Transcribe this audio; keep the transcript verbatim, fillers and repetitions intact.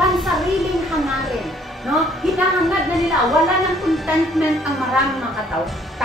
Pansariling hangarin, no? Hinahangad na nila, wala nang contentment ang maraming mga katao.